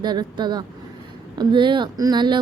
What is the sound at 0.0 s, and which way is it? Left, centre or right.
Speech, centre.